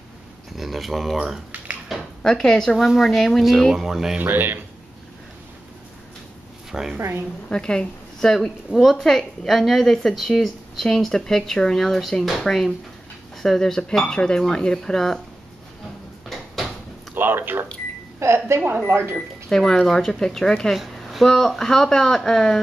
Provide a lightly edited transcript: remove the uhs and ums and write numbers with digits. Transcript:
And then there's one more. Okay, is there one more name we need? Is there one more name? Frame. Frame. Frame. Okay, so we'll take, I know they said change the picture, and now they're saying frame. So there's a picture they want you to put up. Larger. They want a larger picture. They want a larger picture. Okay. Well, how about